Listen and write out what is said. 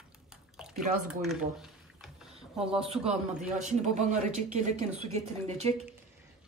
Biraz koyu bu. Vallahi su kalmadı ya. Şimdi baban arayacak, gelirken su getirin diyecek.